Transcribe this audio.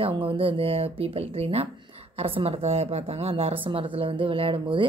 அவங்க வந்து அந்த பீப்பல் ட்ரீனா அரச மரத்தை பார்த்தாங்க. அந்த அரச மரத்தில் வந்து விளையாடும்போது.